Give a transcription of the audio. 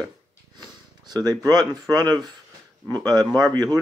So they brought in front of Mar Yehuda.